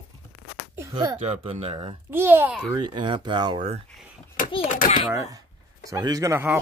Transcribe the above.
hooked up in there. Yeah. 3 amp hour. Yeah. All right. So he's gonna hop.